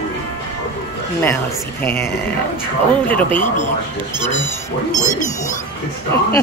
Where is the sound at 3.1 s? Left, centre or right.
Centre.